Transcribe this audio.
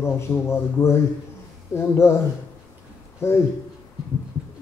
Also a lot of gray. And hey,